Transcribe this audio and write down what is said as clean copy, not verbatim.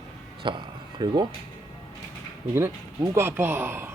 자, 그리고 여기는 우가바.